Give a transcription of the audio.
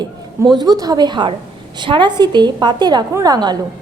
মজবুত হবে হাড়। সারা শীতে পাতে রাখুন রাঙালু।